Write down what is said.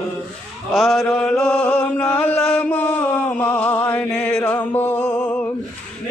அருளும் நலமுமாய் நிரம்பும்.